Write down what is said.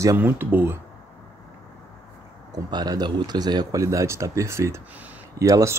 E é muito boa. Comparada a outras aí, a qualidade está perfeita. E ela só